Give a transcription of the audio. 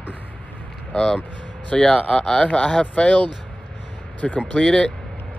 So yeah, I have failed to complete it.